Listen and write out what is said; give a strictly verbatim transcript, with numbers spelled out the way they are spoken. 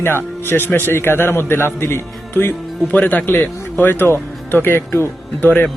না শেষমেশ এই কাদার মধ্যে লাফ দিলি। তুই উপরে থাকলে হয়তো তোকে একটু ধরে।